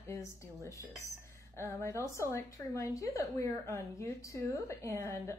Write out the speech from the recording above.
Is delicious. I'd also like to remind you that we are on YouTube and